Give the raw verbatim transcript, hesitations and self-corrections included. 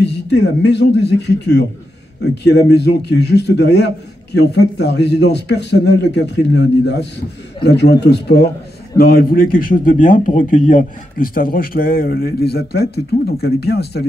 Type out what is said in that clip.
Visiter la Maison des Écritures, qui est la maison qui est juste derrière, qui est en fait la résidence personnelle de Catherine Léonidas, l'adjointe au sport. Non, elle voulait quelque chose de bien pour recueillir le Stade Rochelais, les, les athlètes et tout, donc elle est bien installée.